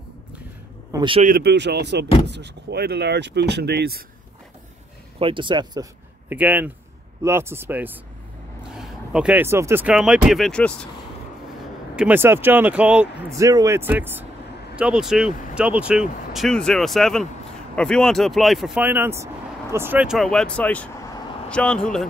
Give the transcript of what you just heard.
And we'll show you the boot also, because there's quite a large boot in these. Quite deceptive. Again, lots of space. Okay, so if this car might be of interest, give myself John a call, 086 22 22 207. Or if you want to apply for finance, go straight to our website, johnhoulihan.